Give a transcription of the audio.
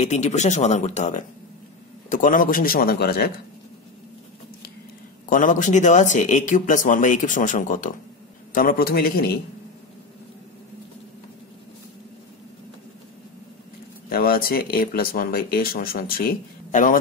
এই তিনটি প্রশ্নের সমাধান করতে হবে। তো ক নম্বর কোশ্চেনটি সমাধান করা যাক। ক নম্বর কোশ্চেনটি দেওয়া আছে a cube plus 1 by a cube সমান কত। তো আমরা প্রথমে লিখে নিই, দেওয়া আছে a plus 1 by a সমান 3 এবং।